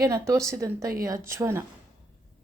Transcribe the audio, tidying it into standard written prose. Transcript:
ನಾನು ತೋರಿಸಿದಂಥ ಈ ಅಜ್ವಾನ.